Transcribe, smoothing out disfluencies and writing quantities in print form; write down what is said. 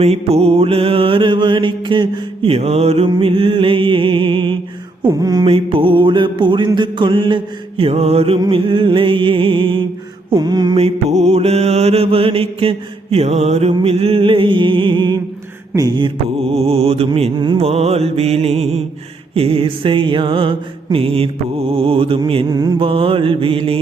உம்மை போல அரவணைக்க யாரும் இல்லையே, உம்மை போல புரிந்து கொள்ள யாரும் இல்லையே, உம்மை போல அரவணைக்க யாரும் இல்லையே. நீர் போதும் என் வாழ்விலே ஏசையா, நீர் போதும் என் வாழ்விலே.